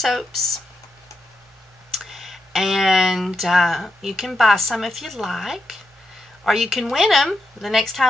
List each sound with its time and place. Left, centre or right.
0.0 s speech: centre
1.9 s speech: centre